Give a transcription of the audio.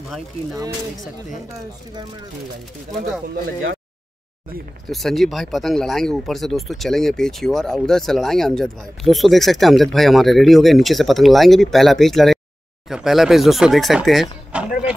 भाई की नाम देख सकते हैं। तो संजीव भाई पतंग लड़ाएंगे ऊपर से दोस्तों, चलेंगे पेज की ओर और उधर से लड़ाएंगे अमजद भाई। दोस्तों देख सकते हैं अमजद भाई हमारे रेडी हो गए, नीचे से पतंग लड़ाएंगे भी। पहला पेज लड़े, पहला पेज दोस्तों देख सकते हैं।